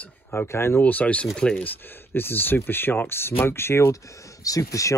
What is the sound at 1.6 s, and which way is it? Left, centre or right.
Speech, left.